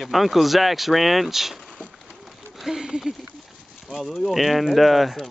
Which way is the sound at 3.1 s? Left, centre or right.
Right.